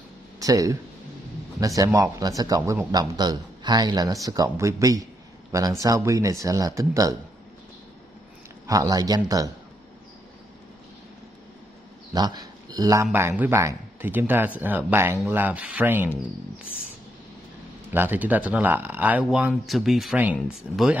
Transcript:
To nó sẽ một là sẽ cộng với một động từ, hai là nó sẽ cộng với be và đằng sau be này sẽ là tính từ hoặc là danh từ. Đó, làm bạn với bạn thì chúng ta bạn là friends là thì chúng ta sẽ nói là I want to be friends với.